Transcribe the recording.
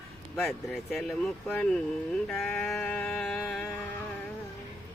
భద్రాచలము కొండ.